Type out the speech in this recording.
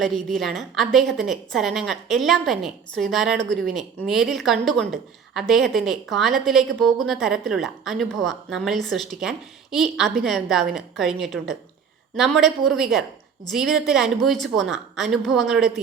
രീതിയിലാണ് അദ്ദേഹത്തിന്റെ ചലനങ്ങൾ എല്ലാം തന്നെ. ശ്രീനാരായണ ഗുരുവിനെ നേരിൽ കണ്ടുകൊണ്ട് അദ്ദേഹത്തിന്റെ കാലത്തിലേക്ക് പോകുന്ന തരത്തിലുള്ള അനുഭവം നമ്മളിൽ സൃഷ്ടിക്കാൻ ഈ അഭിനേതാവിന് കഴിഞ്ഞിട്ടുണ്ട്. നമ്മുടെ പൂർവികർ ജീവിതത്തിൽ അനുഭവിച്ചു പോന്ന അനുഭവങ്ങളുടെ.